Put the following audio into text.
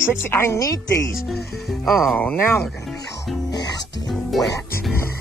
Trixie, I need these. Oh, now they're gonna be all nasty and wet.